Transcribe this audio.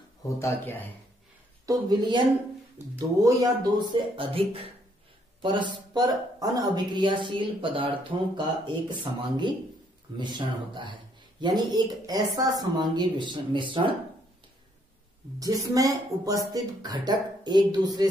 होता क्या है। तो विलयन दो या दो से अधिक परस्पर अनअभिक्रियाशील पदार्थों का एक समांगी मिश्रण होता है, यानी एक ऐसा समांगी मिश्रण जिसमें उपस्थित घटक एक दूसरे